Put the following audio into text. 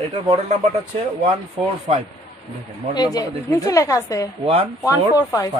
এটার মডেল নাম্বারটা হচ্ছে 145। দেখেন মডেল নাম্বারটা দেখিয়ে নিচে লেখা আছে 145।